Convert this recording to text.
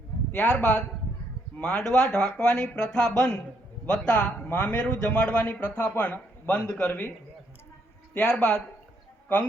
ત્યારબાદ માંડવા ઢાંકવાની પ્રથા બંધ વત્તા મામેરું જમાડવાની પ્રથા પણ બંધ કરવી. ત્યારબાદ.